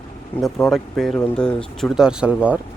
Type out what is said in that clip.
இந்த ப்ராடக்ட் பேர் வந்து சுடிதார் சல்வார்.